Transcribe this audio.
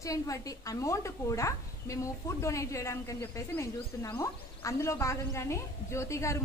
వచ్చేటువంటి అమౌంట్ కూడా మేము ఫుడ్ డొనేట్ చేయడానికి అని చెప్పేసి మేము చూస్తున్నాము. అందులో భాగంగానే జ్యోతి గారు.